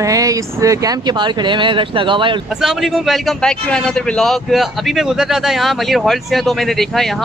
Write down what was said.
है इस कैंप के बाहर खड़े हैं, रश लगा हुआ है। अस्सलाम वालेकुम, welcome back to another vlog। अभी मैं गुजर रहा था यहाँ मलीर हॉल्ट से, तो मैंने देखा यहाँ।